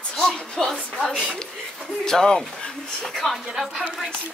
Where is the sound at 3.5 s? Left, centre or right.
Centre.